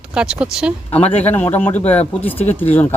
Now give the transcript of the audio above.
কাজ করছে? আমাদের এখানে মোটামুটি 25 থেকে 30 জন।